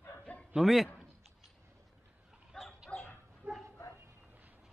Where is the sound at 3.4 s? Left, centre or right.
Right.